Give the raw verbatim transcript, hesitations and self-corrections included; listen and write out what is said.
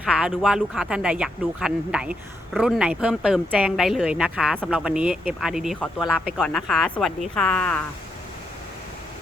คะหรือว่าลูกค้าท่านใดอยากดูคันไหน รุ่นไหนเพิ่มเติมแจ้งได้เลยนะคะสำหรับวันนี้ เอ็ม อาร์ ดี ดี ขอตัวลาไปก่อนนะคะ สวัสดีค่ะ